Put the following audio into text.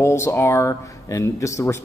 Roles are and just the